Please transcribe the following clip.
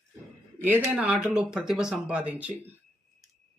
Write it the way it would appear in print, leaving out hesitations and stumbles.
ఏదైనా ఆటలో ప్రతిభ సంపాదించి.